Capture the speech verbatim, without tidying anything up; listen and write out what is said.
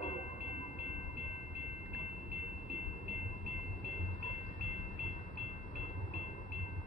(no speech)